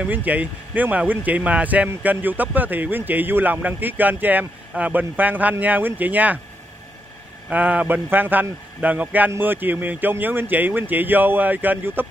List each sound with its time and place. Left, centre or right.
0.0 s a man's voice: centre
7.4 s a man's voice: centre